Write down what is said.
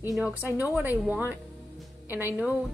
You know, because I know what I want, and I know